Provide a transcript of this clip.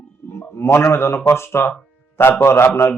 মনের মধ্যে অনেক কষ্ট, তারপর আপনার।